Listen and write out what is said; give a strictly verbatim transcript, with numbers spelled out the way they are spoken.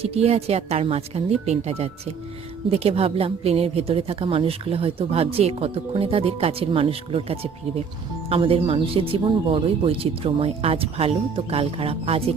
ছিটিয়ে আছে আর তার মাঝখান দিয়ে প্লেনটা যাচ্ছে। দেখে ভাবলাম প্লেনের ভেতরে থাকা মানুষগুলো হয়তো ভাবছে কতক্ষণে তাদের কাছের মানুষগুলোর কাছে ফিরবে। আমাদের মানুষের জীবন বড়ই বৈচিত্র্যময়, আজ ভালো তো কাল খারাপ, আজ।